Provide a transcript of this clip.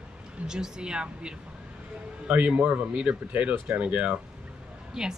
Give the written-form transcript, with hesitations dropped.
Juicy and beautiful. Are you more of a meat or potatoes kind of gal? Yes.